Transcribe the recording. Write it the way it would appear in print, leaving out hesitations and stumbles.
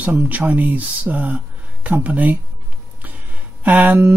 some Chinese company. And